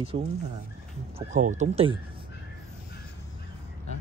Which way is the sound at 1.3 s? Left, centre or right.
Right.